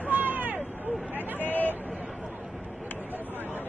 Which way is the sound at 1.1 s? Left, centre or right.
Left.